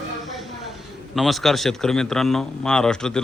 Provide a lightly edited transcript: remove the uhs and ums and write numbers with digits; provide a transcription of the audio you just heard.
नमस्कार शेतकरी मित्रांनो, महाराष्ट्रातील.